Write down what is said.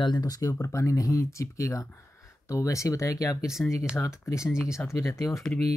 डाल दें तो उसके ऊपर पानी नहीं चिपकेगा। तो वैसे ही बताया कि आप कृष्ण जी के साथ भी रहते हो और फिर भी।